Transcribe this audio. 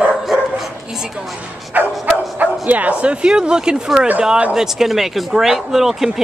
Easygoing. Yeah, so if you're looking for a dog that's going to make a great little companion,